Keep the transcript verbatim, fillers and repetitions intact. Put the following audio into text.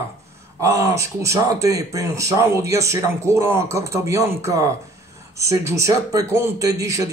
Ah, scusate, pensavo di essere ancora a Carta Bianca. Se Giuseppe Conte dice di